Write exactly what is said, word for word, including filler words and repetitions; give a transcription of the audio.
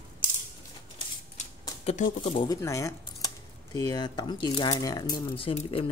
Kích thước của cái bộ vít này á thì tổng chiều dài này anh em mình xem giúp em.